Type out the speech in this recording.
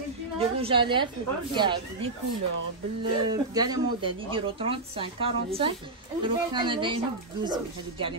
Les rouges à lèvres كاع les couleurs كاع les modèles يديروا 35 45، دروك حنا دايرينهم ب 12. هادو كاع.